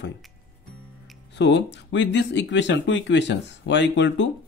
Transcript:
So with this equation, two equations, y equal to